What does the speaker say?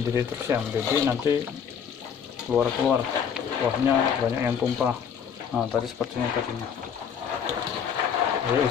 Mendidih terus ya, mendidih nanti keluar-keluar kuahnya banyak yang tumpah. Nah, tadi sepertinya tadinya. Jadi.